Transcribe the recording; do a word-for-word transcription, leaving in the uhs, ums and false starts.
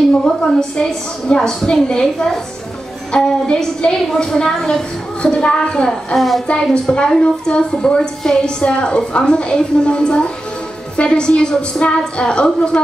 In Marokko nog steeds, ja, springlevend. Uh, deze kleding wordt voornamelijk gedragen uh, tijdens bruiloften, geboortefeesten of andere evenementen. Verder zie je ze op straat uh, ook nog wel.